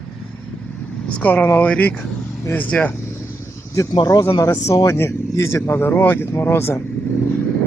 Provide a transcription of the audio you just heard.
Скоро Новий рік, везде Дід Морозы нарисовані, їздять на дорогах Дід Морози.